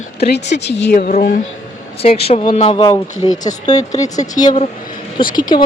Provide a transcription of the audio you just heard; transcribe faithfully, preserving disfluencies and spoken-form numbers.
тридцять євро. Це якщо вона в аутлеті стоїть тридцять євро, то скільки вона?